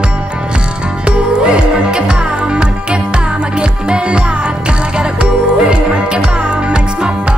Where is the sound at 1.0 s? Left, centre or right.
Right.